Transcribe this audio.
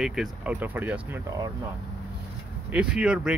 Brake is out of adjustment or not. If your brake